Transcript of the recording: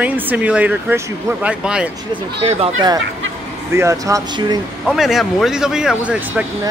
Train simulator, Chris, you went right by it. She doesn't care about that. The top shooting. Oh man, they have more of these over here? I wasn't expecting that.